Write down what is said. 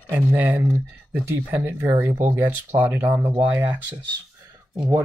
And then the dependent variable gets plotted on the y-axis. What